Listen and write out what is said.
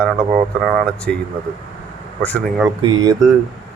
പ്രവർത്തനങ്ങളാണ് ചെയ്യുന്നത്. പക്ഷെ നിങ്ങൾക്ക് ഏത്